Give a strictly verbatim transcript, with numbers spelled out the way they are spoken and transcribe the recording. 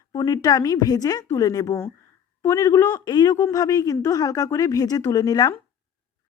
পনিরটা আমি ভেজে তুলে নেব। পনিরগুলো এইরকমভাবেই কিন্তু হালকা করে ভেজে তুলে নিলাম।